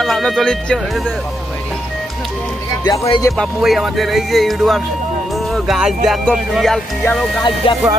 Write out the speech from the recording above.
ভালো চলিচ্ছে। দেখো এই যে পাপ্পু ভাই আমাদের, এই যে ইউটিউবার। ও গাছ দেখো, পিয়াল পিয়াল ও গাছ দেখো।